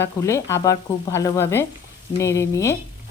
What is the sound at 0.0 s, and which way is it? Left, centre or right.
Speech, centre.